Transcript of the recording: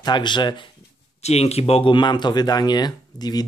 Także dzięki Bogu mam to wydanie DVD.